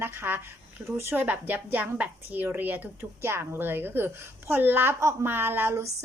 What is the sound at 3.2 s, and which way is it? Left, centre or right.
Speech, right.